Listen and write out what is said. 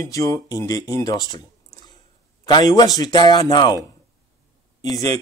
Duo in the industry. Kanye West retire now is a